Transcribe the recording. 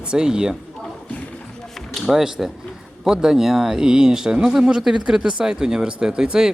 Це є. Бачите, подання і інше. Ну, ви можете відкрити сайт університету, і це.